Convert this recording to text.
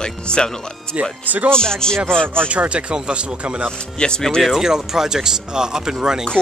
Like 7-Elevens. Yeah. So going back, we have our CharTec Film Festival coming up. Yes, we do. And we have to get all the projects up and running.